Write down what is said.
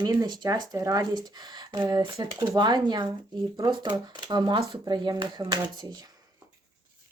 Зміни, щастя, радість, святкування і просто масу приємних емоцій.